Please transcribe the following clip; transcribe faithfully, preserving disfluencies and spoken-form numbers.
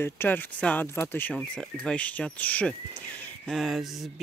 Czerwca dwa tysiące dwudziestego trzeciego.